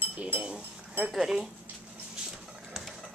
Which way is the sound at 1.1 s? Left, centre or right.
Centre.